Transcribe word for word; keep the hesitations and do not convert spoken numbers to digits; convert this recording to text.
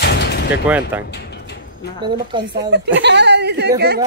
¿Qué cuentan? Venimos cansados.